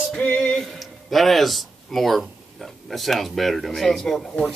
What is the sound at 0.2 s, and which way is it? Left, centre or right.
Music, left.